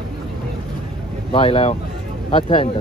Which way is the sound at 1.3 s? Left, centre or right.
Left.